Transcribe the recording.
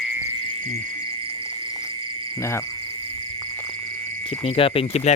นะครับ คลิปนี้ก็เป็นคลิปแรก